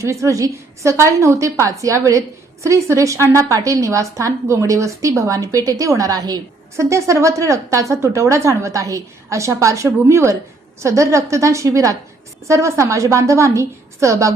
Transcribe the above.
25 रोजी सकाळी 9 ते 5 या वेळेत श्री सुरेश अण्णा पाटील निवासस्थान, गोंगडे वस्ती, भवानीपेठ येथे होणार आहे. सध्या सर्वत्र रक्ताचा तुटवडा जाणवत आहे. अशा पार्श्वभूमीवर सदर रक्तदान शिबिरात सर्व समाज बांधवांनी सहभाग.